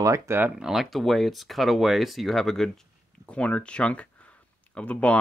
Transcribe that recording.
I like that. I like the way it's cut away so you have a good corner chunk of the bond.